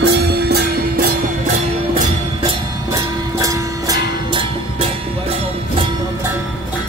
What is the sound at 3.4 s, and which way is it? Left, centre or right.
Music, centre.